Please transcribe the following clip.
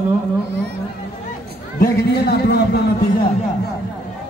देख लिए ना आप लोग अपना नतीजा।